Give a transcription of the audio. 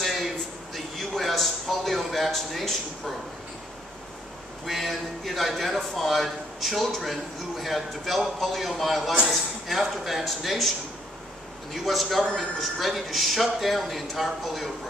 Save the U.S. polio vaccination program when it identified children who had developed poliomyelitis after vaccination, and the U.S. government was ready to shut down the entire polio program.